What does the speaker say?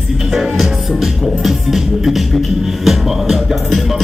So come pussy, picky picky. Man, a gal dem a.